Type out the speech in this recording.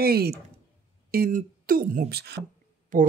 In two moves.